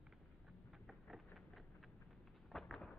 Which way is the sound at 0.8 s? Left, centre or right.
Centre.